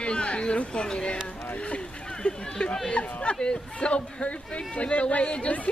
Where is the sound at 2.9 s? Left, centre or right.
Left.